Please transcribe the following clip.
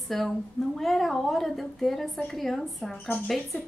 Não era hora de eu ter essa criança. Acabei de ser